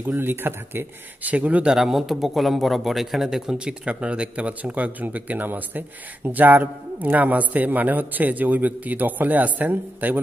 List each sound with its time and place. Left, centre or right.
0.0 s speech: right